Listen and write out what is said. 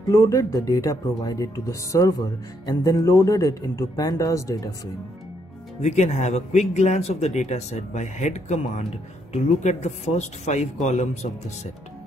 Uploaded the data provided to the server and then loaded it into Pandas DataFrame. We can have a quick glance of the dataset by head command to look at the first 5 columns of the set.